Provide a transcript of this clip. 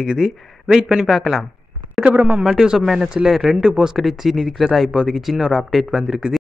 இருக்குது. வெயிட் பண்ணி பார்க்கலாம். அதுக்கப்புறமா multiverse of மேட்னஸில் 2 post credit scene இருக்கிறதா இப்போதைக்கு சின்ன ஒரு அப்டேட் வந்திருக்குது.